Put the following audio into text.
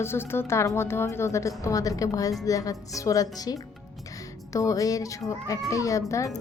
অসুস্থ, তার মধ্যেও আমি তোমাদেরকে ভয়েস শোনাচ্ছি। তো এর একটাই আবদার।